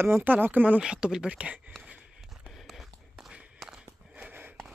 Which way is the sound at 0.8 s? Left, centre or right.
Centre.